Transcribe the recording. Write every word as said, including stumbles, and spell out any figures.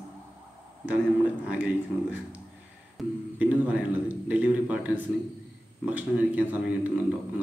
ഇതാണ് നമ്മൾ ആഗ്രഹിക്കുന്നത്. പിന്നൊന്ന് പറയാനുള്ളത്, ഡെലിവറി പാർട്ട്നേഴ്സിന് ഭക്ഷണം കഴിക്കാൻ സമയം കിട്ടുന്നുണ്ടോ?